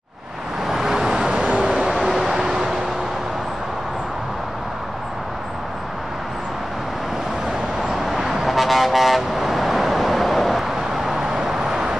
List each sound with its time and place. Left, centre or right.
0.7 s vehicle: centre
1.5 s vehicle: right
1.9 s vehicle: centre
7.9 s vehicle: centre